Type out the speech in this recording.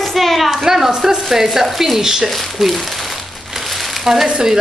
La nostra spesa finisce qui. Adesso vi